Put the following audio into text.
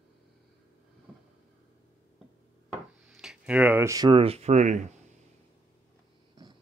Yeah, it sure is pretty.